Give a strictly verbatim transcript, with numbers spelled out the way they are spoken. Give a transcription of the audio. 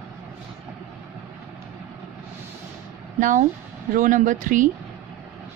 Now row number three.